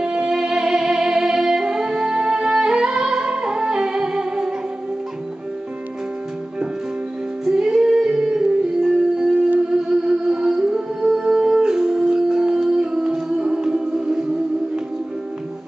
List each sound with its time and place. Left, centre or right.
0.0 s music: centre
7.4 s music: centre